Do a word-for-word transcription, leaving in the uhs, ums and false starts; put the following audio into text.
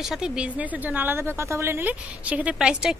সাথে বিজনেসের জন্য আলাদাভাবে কথা বলে নিলে সেক্ষেত্রে প্রাইসটা।